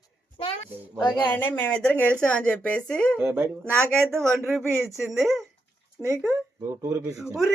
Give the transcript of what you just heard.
Okay అండి, మేమిద్దరం గెలిచామని చెప్పేసి నాకైతే 1 రూపీ ఇచ్చింది, నీకు 2 రూపీస్.